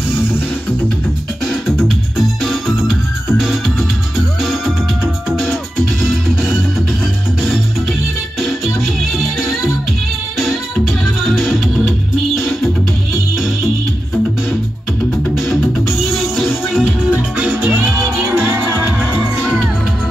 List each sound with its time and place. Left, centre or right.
1.5 s music: centre
8.4 s music: centre
11.2 s music: centre
15.5 s music: centre
17.1 s music: right
18.2 s music: right